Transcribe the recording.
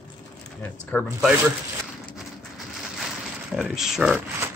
Yeah, it's carbon fiber. That is sharp.